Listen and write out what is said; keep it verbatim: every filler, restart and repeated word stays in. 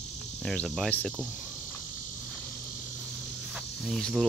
There's a bicycle. These little